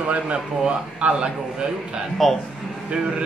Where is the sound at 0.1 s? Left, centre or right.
Right.